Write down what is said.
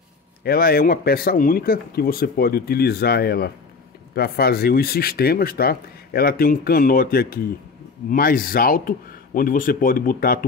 Ela é uma peça única que você pode utilizar ela para fazer os sistemas, tá? Ela tem um canote aqui mais alto, onde você pode botar a